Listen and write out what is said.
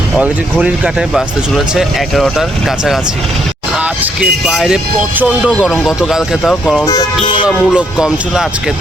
Already ঘড়ির কাঁটায় বাজতে চলেছে 11টার কাছাকাছি। আজকে বাইরে প্রচণ্ড গরম, গতকালকে তাও গরমটা তুলনামূলক কম ছিল, আজকে।